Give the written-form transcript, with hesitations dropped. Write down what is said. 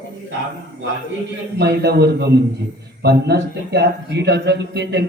काम वाढलेली एक महिला वर्ग म्हणजे 50% आज 1,500 रुपये.